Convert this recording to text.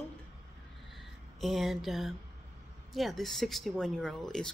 And yeah, this 61-year-old is